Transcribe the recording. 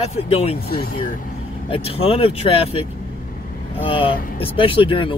Traffic going through here, a ton of traffic, especially during the